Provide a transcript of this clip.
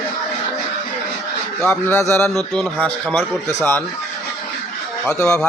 তো আপনারা যারা নতুন হাঁস খামার করতে চান অথবা।